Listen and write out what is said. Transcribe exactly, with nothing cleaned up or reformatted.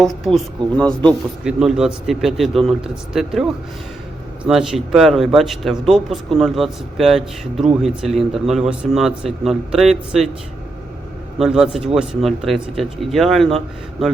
По впуску у нас допуск від нуль двадцяти п'яти до нуль тридцяти трьох. Значить, перший, бачите, в допуску нуль двадцять п'ять, другий циліндр нуль вісімнадцять, нуль тридцять, нуль двадцять вісім, нуль тридцять ідеально, нуль.